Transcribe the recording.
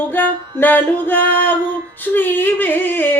ననుగావు Shri.